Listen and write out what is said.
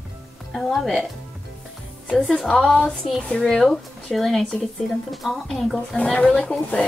I love it. So this is all see-through. It's really nice. You can see them from all angles, and they're really cool.